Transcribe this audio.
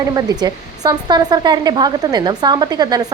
സംസ്ഥാന സർക്കാരിന്റെ ഭാഗത്തു നിന്നും സാമ്പത്തിക.